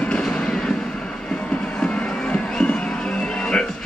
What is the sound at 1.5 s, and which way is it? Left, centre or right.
Music, left.